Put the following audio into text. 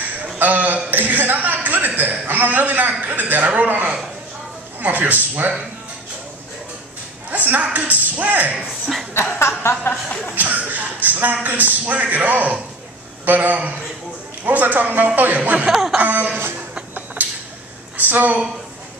And I'm not good at that. I'm really not good at that. I wrote on a... I'm up here sweating. That's not good swag. It's not good swag at all. But, what was I talking about? Oh yeah, women. So,